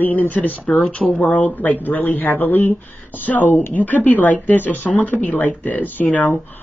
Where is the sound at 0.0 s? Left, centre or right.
Left.